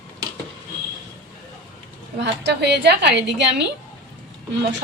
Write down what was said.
ভাতটা হয়ে যাক, আর এদিকে আমি।